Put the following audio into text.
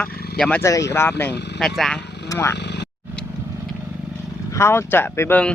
เดี๋ยวมาเจอกันอีกรอบหนึ่งนะจ๊ะ เฮาจะไปเบิ่ง